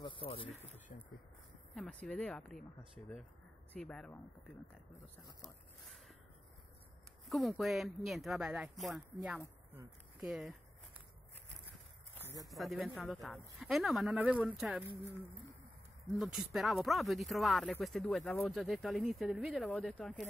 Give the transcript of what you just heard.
Osservatorio, visto che siamo qui. Ma si vedeva prima. Ah, si vedeva. Sì, beh, eravamo un po' più lontani con l'osservatorio. Comunque, niente, vabbè, dai, buona, andiamo. Che sta diventando tardi. Eh no, ma non avevo, cioè, non ci speravo proprio di trovarle queste due, l'avevo già detto all'inizio del video, l'avevo detto anche.